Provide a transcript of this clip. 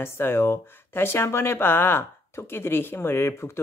않았어요. 다시 한번 해봐. 토끼들이 힘을 북돋.